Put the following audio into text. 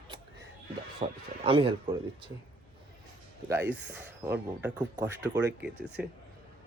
Sorry sorry, আমি help করে দিচ্ছি। গাইস, আমার বউটা খুব কষ্ট করে কেচেছে।